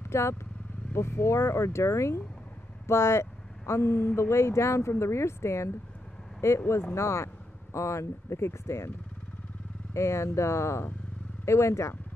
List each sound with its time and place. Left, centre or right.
0.1 s speech: left
9.9 s speech: left